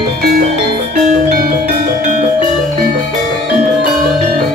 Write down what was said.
(no speech)